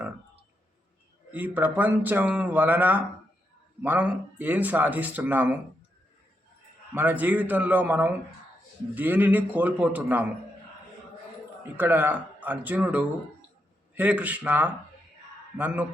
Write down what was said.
ఈ ప్రపంచం వలన మనం ఏం సాధిస్తున్నాము? మన జీవితంలో మనం దేనిని కోల్పోతున్నాము? ఇక్కడ అర్జునుడు, హే కృష్ణ, నన్ను